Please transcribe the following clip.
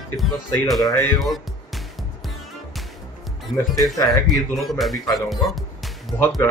कितना सही लग रहा है ये, और ऐसा टेस्ट आया कि ये दोनों तो मैं अभी खा जाऊंगा। बहुत प्यारा।